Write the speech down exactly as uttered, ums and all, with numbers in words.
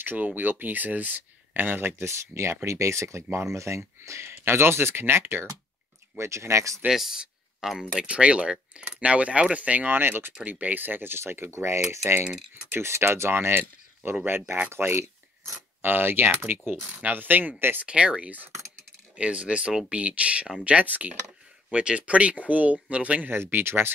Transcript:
Two little wheel pieces, and there's like this, yeah, pretty basic like bottom of thing. Now there's also this connector, which connects this um like trailer. Now without a thing on it, it looks pretty basic. It's just like a gray thing, two studs on it, little red backlight. Uh, yeah, pretty cool. Now the thing this carries is this little beach um, jet ski, which is pretty cool little thing. It has Beach Rescue.